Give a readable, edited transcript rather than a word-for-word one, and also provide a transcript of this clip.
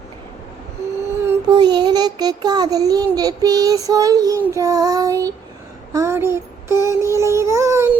புயலுக்கு காதல் என்று பேர் சொல்கின்றாய், அடுத்த நிலைதான்.